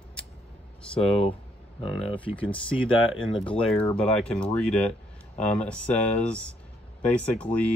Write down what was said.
So I don't know if you can see that in the glare, but I can read it. It says basically